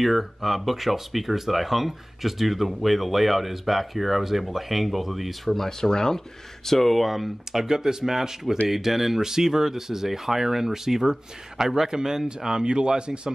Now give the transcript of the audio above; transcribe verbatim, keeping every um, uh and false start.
Here, uh, bookshelf speakers that I hung, just due to the way the layout is back here, I was able to hang both of these for my surround. So um, I've got this matched with a Denon receiver. This is a higher end receiver. I recommend um, utilizing some.